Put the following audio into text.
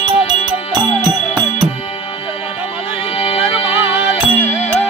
வடமலை பெருமாளே.